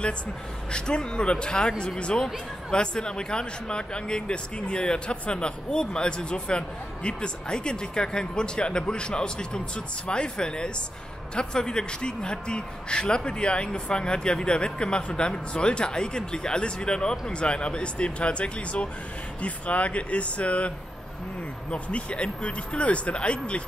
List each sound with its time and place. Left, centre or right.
0.7 s a man's voice: left